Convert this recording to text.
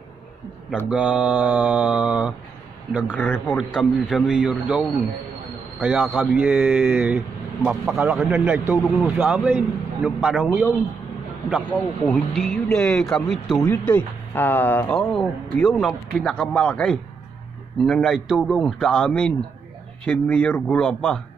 Nag-report kami sa mayor doon. Kaya kami eh, mapakalaki na naitulong mo sa amin noong panahon yun. Nako, kung hindi yun eh, kami tuyot eh. Oo, yun ang pinakamalaki na naitulong sa amin, si Mayor Gulapa.